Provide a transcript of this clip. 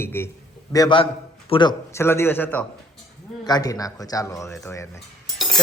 ગઈ. બે ભાગ પૂરો, છેલ્લો દિવસ હતો, કાઢી નાખો. ચાલો હવે તો એને.